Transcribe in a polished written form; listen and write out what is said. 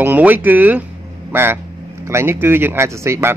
មួយគឺបាទកន្លែងនេះគឺយើងអាចសរសេរបាន។